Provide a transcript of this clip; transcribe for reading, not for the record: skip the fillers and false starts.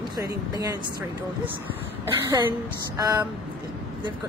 Including Leanne's three daughters, and they've got